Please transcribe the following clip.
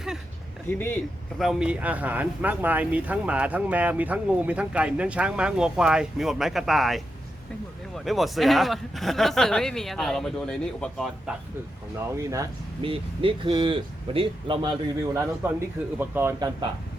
ที่นี่เรามีอาหารมากมายมีทั้งหมาทั้งแมวมีทั้งงูมีทั้งไก่มีทั้งช้างม้างัวควายมีหมดไหมกระต่าย ไม่หมดไม่หมด ไม่หมดเสือ ไม่หมดเสือไม่มีอะไร เรามาดูในนี่อุปกรณ์ตักอึของน้องนี่นะ มีนี่คือวันนี้เรามารีวิวร้านน้องต้นนี่คืออุปกรณ์การตัก